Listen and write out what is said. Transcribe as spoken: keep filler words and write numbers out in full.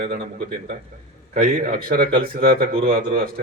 ಮುಕುತಿ ಅಂತ. ಕೈ ಅಕ್ಷರ ಕಲಿಸಿದಾತ ಗುರು ಆದರೂ ಅಷ್ಟೇ.